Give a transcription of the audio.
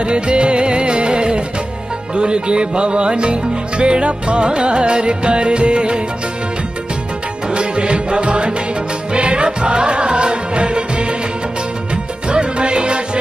दे, दुर्गे भवानी बेड़ा पार कर दे। दुर्गे भवानी बेड़ा पार कर दे। सुन मैया।